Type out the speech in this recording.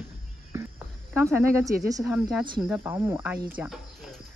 刚才那个姐姐是他们家请的保姆，阿姨讲。